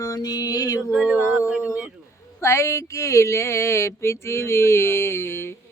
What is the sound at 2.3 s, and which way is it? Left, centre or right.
Speech, left.